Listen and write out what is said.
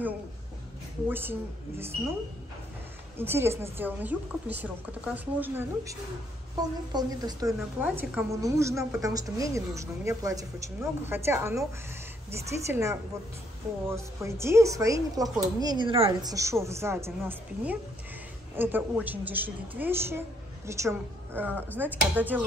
Осень, весну. Интересно сделана юбка, плиссировка такая сложная. Ну, в общем, вполне-вполне достойное платье, кому нужно, потому что мне не нужно. У меня платьев очень много, хотя оно действительно вот по идее своей неплохое. Мне не нравится шов сзади на спине. Это очень дешевит вещи. Причем, знаете, когда делаю